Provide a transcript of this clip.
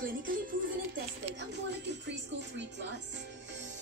Clinically proven and tested ang Bonakid Preschool 3 Plus.